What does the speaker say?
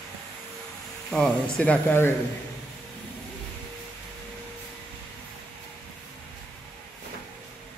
Oh, you see that already?